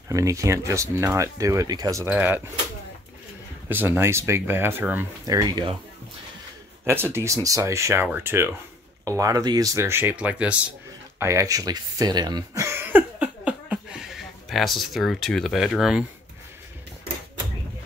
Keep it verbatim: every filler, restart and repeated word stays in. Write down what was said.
I mean, you can't just not do it because of that. This is a nice big bathroom. There you go. That's a decent sized shower too. A lot of these that are shaped like this, I actually fit in. Passes through to the bedroom.